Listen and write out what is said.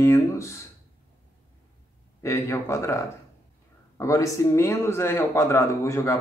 Menos r ao quadrado. Agora, esse menos r ao quadrado eu vou jogar